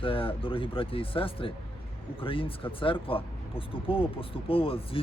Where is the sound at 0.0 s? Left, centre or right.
Left.